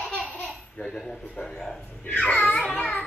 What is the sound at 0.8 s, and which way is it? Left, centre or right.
Speech, centre.